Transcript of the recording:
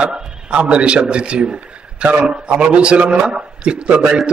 আপনার হিসাব দিতে হবে। কারণ আমরা বলছিলাম না, ইক্তাদাইতু।